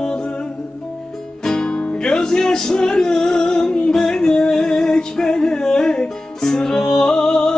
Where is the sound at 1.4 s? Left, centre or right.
Centre.